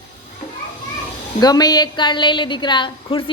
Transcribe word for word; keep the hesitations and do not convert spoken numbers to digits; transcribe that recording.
ગમે એ એક કાર્ડ લઈ લે દીકરા. ખુરશી.